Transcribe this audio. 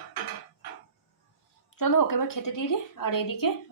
চলো ওকে এবার খেতে দিয়ে দিই। আর এদিকে।